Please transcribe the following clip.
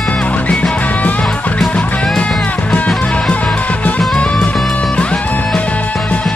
(no speech)